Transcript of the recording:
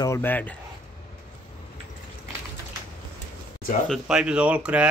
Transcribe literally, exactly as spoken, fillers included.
All bad. So the pipe is all cracked.